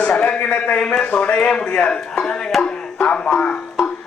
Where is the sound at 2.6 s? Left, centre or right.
Left.